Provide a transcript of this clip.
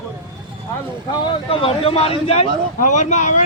આ લોખાઓ તો વર્જો મારીને જાય, હવારમાં આવે.